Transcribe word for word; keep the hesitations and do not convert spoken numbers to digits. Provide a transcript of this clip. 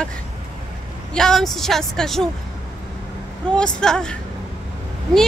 Я вам сейчас скажу. Просто.